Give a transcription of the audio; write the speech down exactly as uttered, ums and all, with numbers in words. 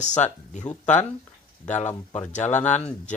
Sesat di hutan dalam perjalanan.